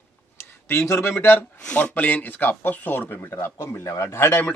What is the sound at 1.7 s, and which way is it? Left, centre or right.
Speech, left.